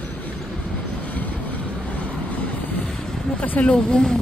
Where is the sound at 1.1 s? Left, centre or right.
Left.